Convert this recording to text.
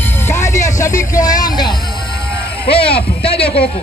Kadi ya shabiki wa Yanga. Wewe hapo, taja huko huko.